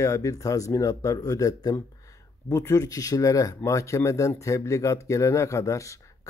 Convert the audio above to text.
Bir tazminatlar ödettim. Bu tür kişilere mahkemeden tebligat gelene kadar